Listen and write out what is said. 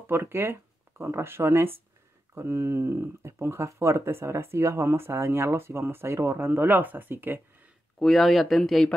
Porque con rayones, con esponjas fuertes, abrasivas, vamos a dañarlos y vamos a ir borrándolos. Así que cuidado y atenti ahí.